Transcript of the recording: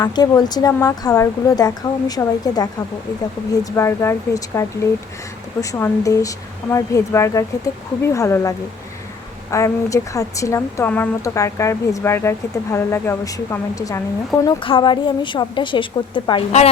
মাকে বলছিলাম, মা খাবারগুলো দেখাও, আমি সবাইকে দেখাবো। এই দেখো veg burger, veg cutlet, তারপর সন্দেশ। আমার ভেজ বার্গার খেতে খুবই ভালো লাগে। আর আমি যে খাচ্ছিলাম, তো আমার মতো কার কার ভেজ বার্গার খেতে ভালো লাগে অবশ্যই কমেন্টে জানিও। কোনো খাবারই আমি সবটা শেষ করতে পারি না। আর।